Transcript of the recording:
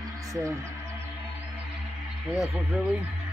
So, I left work early.